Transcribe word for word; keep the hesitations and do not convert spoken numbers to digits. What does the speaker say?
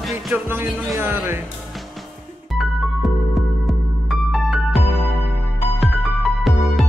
Picture lang yung nangyari.